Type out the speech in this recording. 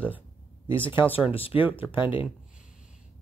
These accounts are in dispute. They're pending.